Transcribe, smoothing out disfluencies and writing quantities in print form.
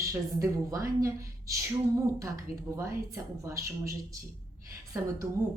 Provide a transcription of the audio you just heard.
Здивування, чому так відбувається у вашому житті. Саме тому.